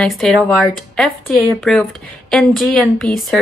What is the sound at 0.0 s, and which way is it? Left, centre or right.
A woman's voice, centre.